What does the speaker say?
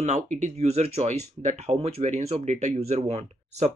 Now it is user choice that how much variance of data user want.